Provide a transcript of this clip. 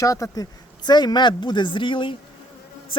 Цей мед буде зрілий.